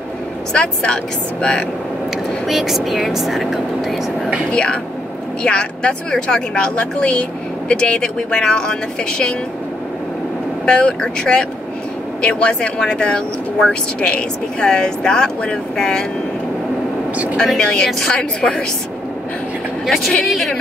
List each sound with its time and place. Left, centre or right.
0.5 s speech: centre
2.4 s speech: centre
4.5 s speech: centre
10.6 s speech: centre
17.6 s speech: centre
19.9 s speech: centre